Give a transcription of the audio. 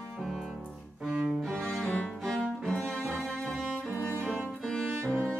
(no speech)